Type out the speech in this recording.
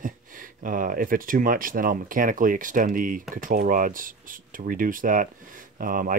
If it's too much, then I'll mechanically extend the control rods to reduce that. I